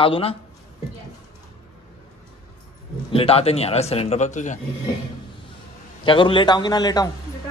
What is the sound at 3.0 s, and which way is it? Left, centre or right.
A man's voice, centre.